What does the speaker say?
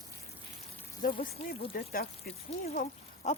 До весни буде так під снігом, а